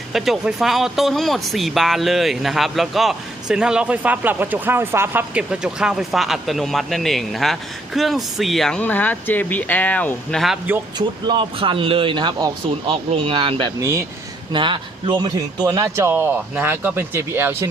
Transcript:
กระจกไฟฟ้าออโต้ทั้งหมด 4 บานเลยนะครับ แล้วก็เซ็นทรัลล็อกไฟฟ้าปรับกระจกข้างไฟฟ้าพับเก็บกระจกข้างไฟฟ้าอัตโนมัตินั่นเองนะฮะ เครื่องเสียงนะฮะ JBL นะครับ ยกชุดรอบคันเลยนะครับ ออกศูนย์ออกโรงงานแบบนี้นะฮะ รวมไปถึงตัวหน้าจอนะฮะก็เป็น JBL เช่น